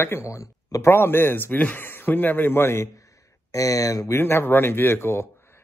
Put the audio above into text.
Second one. The problem is we didn't have any money and we didn't have a running vehicle.